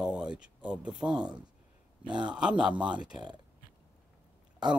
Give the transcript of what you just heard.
Charge of the funds. Now, I'm not monetized. I don't.